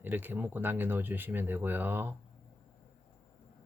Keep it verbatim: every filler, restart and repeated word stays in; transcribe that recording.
이렇게 묶고 남겨 놓아 주시면 되고요.